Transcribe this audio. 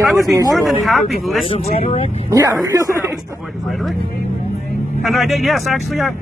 I would be more than happy to listen to you. Yeah, really? I was devoid of rhetoric. And I did, yes, actually,